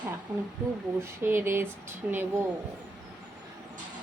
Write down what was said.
এখন একটু বসে রেস্ট নেব।